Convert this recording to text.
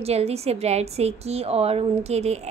जल्दी से ब्रेड सेकी और उनके लिए।